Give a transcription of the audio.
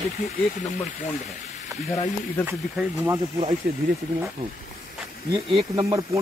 देखिए एक number pond है, इधर आइए, इधर से दिखाइए घुमा के पूरा, ऐसे धीरे से घुमाइए। ये एक नंबर पॉन्ड।